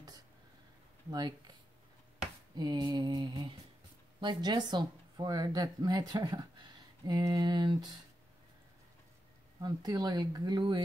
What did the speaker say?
Like gesso for that matter. And until I glue.